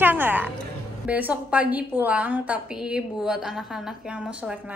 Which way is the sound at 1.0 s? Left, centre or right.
Centre.